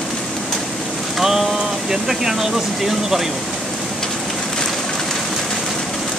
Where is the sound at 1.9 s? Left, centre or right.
Centre.